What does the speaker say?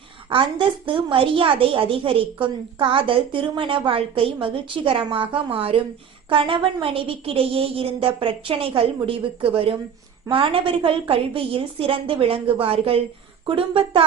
அந்தஸ்து மரியாதை அதிகரிக்கும். காதல் திருமண வாழ்க்கை மகிழ்ச்சிகரமாக மாறும். கணவன் மனைவிக்கிடையே இருந்த பிரச்சனைகள் முடிவுக்கு வரும். மாணவர்கள் கல்வியில் சிறந்து விளங்குவார்கள். குடும்பத்தார்.